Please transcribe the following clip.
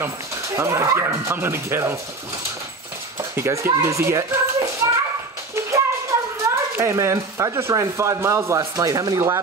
Him. I'm gonna get him. I'm gonna get him. You guys getting dizzy yet? Hey man, I just ran 5 miles last night. How many laps?